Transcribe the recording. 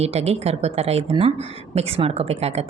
ನೀಟಾಗಿ ಕರ್ಗೋ ಥರ ಇದನ್ನು ಮಿಕ್ಸ್ ಮಾಡ್ಕೋಬೇಕಾಗತ್ತೆ.